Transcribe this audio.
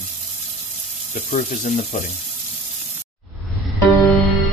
The proof is in the pudding.